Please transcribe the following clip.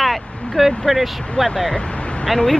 Good British weather, and we've